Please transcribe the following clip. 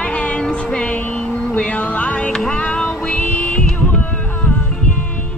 And Spain, we're like how we were again.